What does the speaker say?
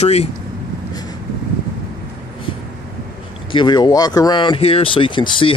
Give you a walk around here so you can see